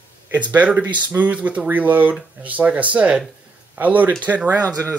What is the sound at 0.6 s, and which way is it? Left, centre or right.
Speech, right.